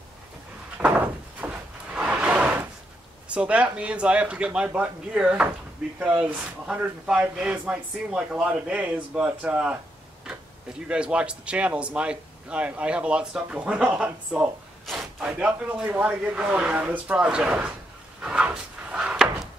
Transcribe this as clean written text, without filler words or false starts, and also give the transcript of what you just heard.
So that means I have to get my butt in gear, because 105 days might seem like a lot of days, but if you guys watch the channels, I have a lot of stuff going on, so I definitely want to get going on this project.